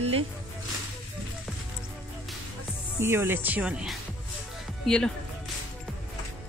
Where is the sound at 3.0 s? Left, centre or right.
Centre.